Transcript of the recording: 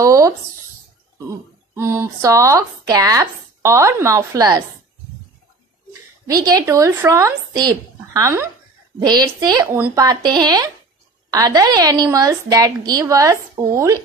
Gloves, socks, caps और mufflers. We get wool from sheep. हम भेड़ से ऊन पाते हैं। Other animals that give us wool.